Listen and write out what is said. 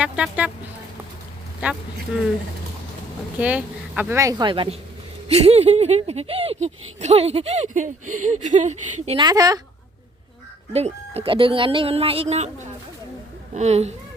จับจับจับ จับ โอเค เอาไปไว้ข่อยบัดนี้ ข่อย นี่นะเธอ ดึงอันนี้มันมาอีกเนาะ